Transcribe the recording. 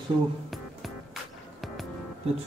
So that's